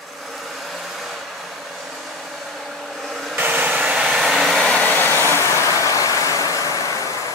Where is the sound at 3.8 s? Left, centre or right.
Centre.